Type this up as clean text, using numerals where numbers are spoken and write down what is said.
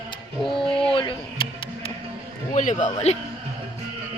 ওলে ওলে বাবালে।